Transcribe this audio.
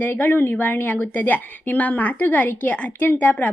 ತೊಂದರೆಗಳು ನಿವಾರಣೆಯಾಗುತ್ತದೆ. ನಿಮ್ಮ ಮಾತುಗಾರಿಕೆ ಅತ್ಯಂತ.